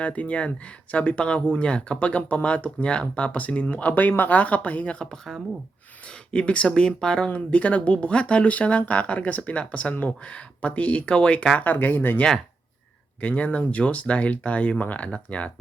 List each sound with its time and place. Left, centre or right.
0.0 s speech: left
5.1 s speech: centre
6.3 s speech: centre
11.6 s speech: left
13.2 s speech: left